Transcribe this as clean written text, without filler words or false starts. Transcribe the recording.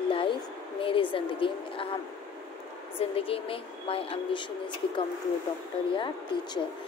Life, मेरी ज़िंदगी में, my ambition is become to a doctor या टीचर।